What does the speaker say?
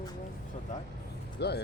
Що так? Да.